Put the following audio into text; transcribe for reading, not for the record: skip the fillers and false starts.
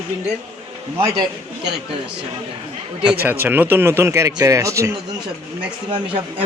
প্রিন্টের 9টা ক্যারেক্টার আসছে আমাদের, ওইটাই। আচ্ছা আচ্ছা, নতুন নতুন ক্যারেক্টারে আসছে। নতুন নতুন সব, ম্যাক্সিমাম সব।